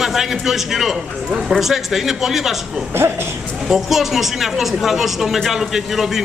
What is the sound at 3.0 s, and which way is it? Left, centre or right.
Speech, right.